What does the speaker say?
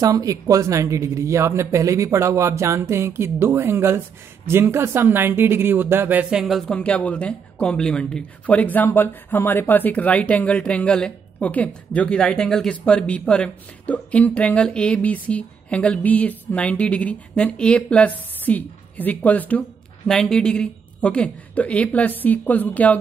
Sum equals 90 degree. ये आपने पहले भी पढ़ा हुआ, आप जानते हैं कि दो एंगल्स जिनका सम 90 डिग्री होता है वैसे एंगल्स को हम क्या बोलते हैं, complementary. For example हमारे पास एक right angle triangle है, ओके, जो कि राइट एंगल किस पर, बी पर है। तो in triangle ABC angle B is 90 degree, then A plus C is equals to 90 degree, okay. तो ए plus C equals क्या हो